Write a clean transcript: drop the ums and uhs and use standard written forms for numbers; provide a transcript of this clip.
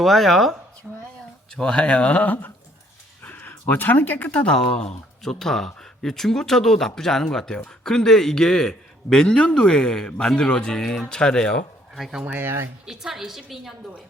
좋아요. 좋아요. 좋아요. 차는 깨끗하다. 좋다. 이 중고차도 나쁘지 않은 것 같아요. 그런데 이게 몇 년도에 만들어진 차래요? 2022. 2022년도에.